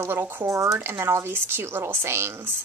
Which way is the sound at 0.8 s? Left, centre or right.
Right.